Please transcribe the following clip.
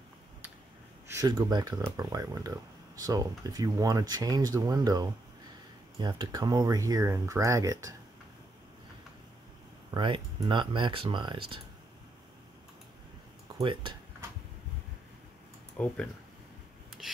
Should go back to the upper white window. So if you want to change the window, you have to come over here and drag it, right? Not maximized. Quit. Open.